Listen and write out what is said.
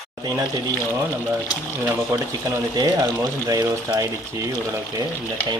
பார்த்தீங்கன்னா தெரியும், நம்ம போட்ட சிக்கன் வந்துட்டு almost dry roast ஆகிடுச்சு ஓரளவுக்கு. இந்த டைம்.